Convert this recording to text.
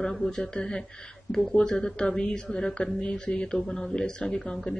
ख़राब हो जाता है। बहुत ज़्यादा तावीज़ वगैरह करने से या तो बनाव इस तरह के काम करने।